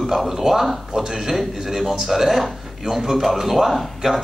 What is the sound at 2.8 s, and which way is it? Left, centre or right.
Speech, centre.